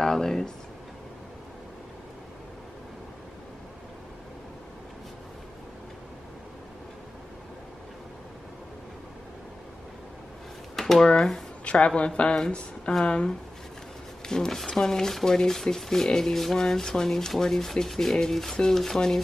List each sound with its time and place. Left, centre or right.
0.0 s speech: centre
10.8 s a sound: centre
11.6 s a woman's voice: left
14.2 s speech: centre